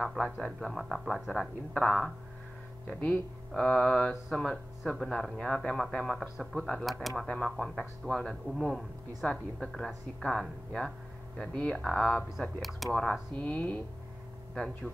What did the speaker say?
Pelajari dalam mata pelajaran intra. Jadi sebenarnya tema-tema tersebut adalah tema-tema kontekstual dan umum, bisa diintegrasikan ya. Jadi bisa dieksplorasi dan juga.